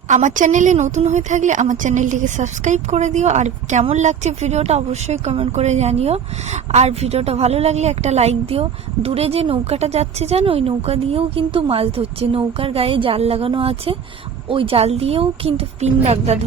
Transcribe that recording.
আমার চ্যানেলে নতুন হয়ে থাকলে আমার চ্যানেলটিকে সাবস্ক্রাইব করে দিও, আর কেমন লাগছে ভিডিওটা অবশ্যই কমেন্ট করে জানিও। আর ভিডিওটা ভালো লাগলে একটা লাইক দিও। দূরে যে নৌকাটা যাচ্ছে জানো, ওই নৌকা দিয়েও কিন্তু মাছ ধরছে। নৌকার গায়ে জাল লাগানো আছে, ওই জাল দিয়েও কিন্তু পিন বাগদা।